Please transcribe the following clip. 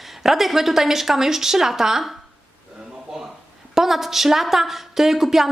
Radek, my tutaj mieszkamy już 3 lata. No ponad. Ponad 3 lata to ja kupiłam.